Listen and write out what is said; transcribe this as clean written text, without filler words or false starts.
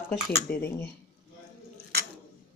का शेप दे देंगे।